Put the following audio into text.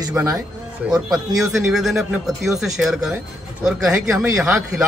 बनाएं और पत्नियों से निवेदन है अपने पतियों से शेयर करें और कहें कि हमें यहाँ खिला।